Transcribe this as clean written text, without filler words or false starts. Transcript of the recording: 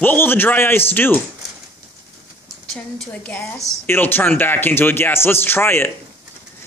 What will the dry ice do? Turn into a gas. It'll turn back into a gas. Let's try it.